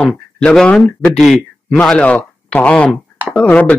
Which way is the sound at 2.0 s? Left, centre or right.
Left.